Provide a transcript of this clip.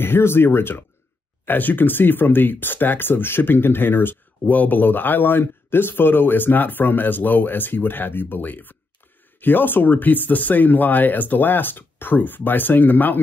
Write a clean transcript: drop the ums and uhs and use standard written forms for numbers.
Here's the original. As you can see from the stacks of shipping containers well below the eyeline, this photo is not from as low as he would have you believe. He also repeats the same lie as the last proof by saying the mountain